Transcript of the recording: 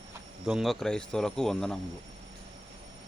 దొంగ క్రైస్తవులకు వందనములు.